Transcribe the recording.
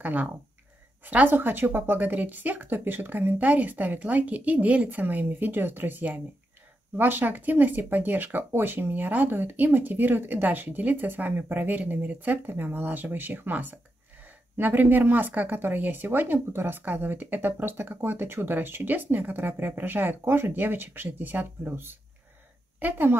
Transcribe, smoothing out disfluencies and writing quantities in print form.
канал. Сразу хочу поблагодарить всех, кто пишет комментарии, ставит лайки и делится моими видео с друзьями. Ваша активность и поддержка очень меня радуют и мотивируют и дальше делиться с вами проверенными рецептами омолаживающих масок. Например, маска, о которой я сегодня буду рассказывать, это просто какое-то чудо расчудесное, которое преображает кожу девочек 60+. Эта